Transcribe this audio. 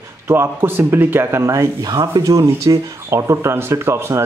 तो आपको सिंपली क्या करना है, यहाँ पे जो नीचे ऑटो ट्रांसलेट का ऑप्शन आ